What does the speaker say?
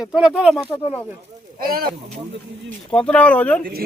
তোলো তোলো, মাথা তোলো আগে। কতটা হলো ওজন?